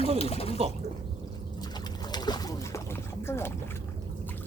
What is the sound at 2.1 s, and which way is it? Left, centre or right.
Boat, centre.